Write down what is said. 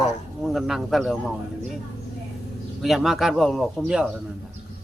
มันก็นั่งตะเหลือเมาอย่างนี้ มันอยากมากัดบ่บอกคมเดียวเท่านั้นล่ะ